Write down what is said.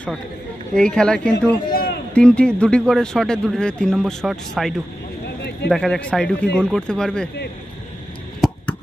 Shot. এই খেলায় কিন্তু দুটি করে শটে দুটি। 3 নম্বর শট সাইডু, দেখা যাক সাইডু কি গোল করতে পারবে।